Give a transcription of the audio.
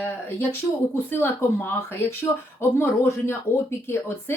Якщо укусила комаха, якщо обмороження, опіки, оце.